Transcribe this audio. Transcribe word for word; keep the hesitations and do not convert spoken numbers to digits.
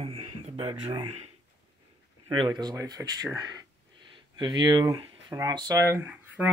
The bedroom. I really like this light fixture. The view from outside front.